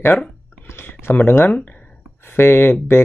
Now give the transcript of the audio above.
R sama dengan VB